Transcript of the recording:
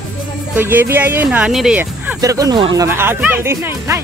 तो ये भी आई है, नहा नहीं रही है, तेरे को नहाऊंगा मैं आज जल्दी। नहीं।